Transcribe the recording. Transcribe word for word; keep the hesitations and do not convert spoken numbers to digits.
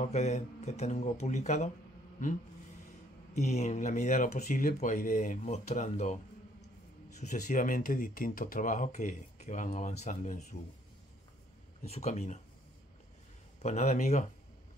Que, que tengo publicados. ¿M? Y en la medida de lo posible, pues iré mostrando sucesivamente distintos trabajos que, que van avanzando en su, en su camino. Pues nada, amigos.